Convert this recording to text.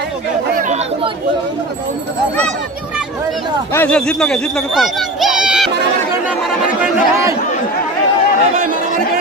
এই যে জিত লগে, জিত লগে কও। মারামারি করেন না, মারামারি করেন না ভাই। এই ভাই মারামারি করেন।